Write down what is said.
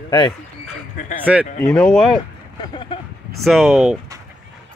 Hey, sit. You know what? So.